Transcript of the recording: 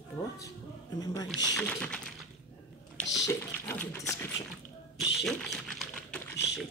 What? Remember, you shake it. Shake. That's the description. Shake, shake.